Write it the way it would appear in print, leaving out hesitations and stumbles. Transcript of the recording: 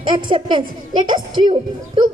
Acceptance. Let us strive to.